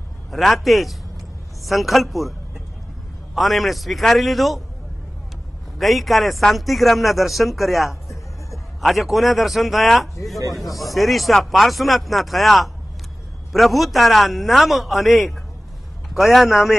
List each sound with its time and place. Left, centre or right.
0.3 s speech: centre
3.3 s speech: centre
5.8 s speech: centre